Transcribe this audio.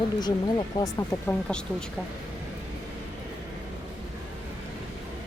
Дуже мила, класна, тепленька штучка.